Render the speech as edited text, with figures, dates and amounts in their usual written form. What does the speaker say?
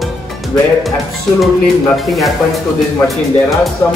where absolutely nothing happens to this machine. There are some